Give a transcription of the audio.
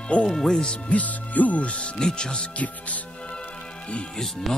Always misuse nature's gifts. He is not.